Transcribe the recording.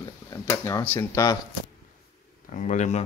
Em test nhỏ center, tăng volume lên.